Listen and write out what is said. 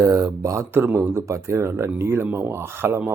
Bathroom வந்து பார்த்திங்கன்னா நல்லா நீளமாகவும் அகலமாக.